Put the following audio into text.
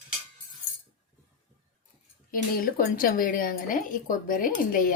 ఈ నీళ్ళు కొంచెం వేడిగానే ఈ కొబ్బరి ఇందులో.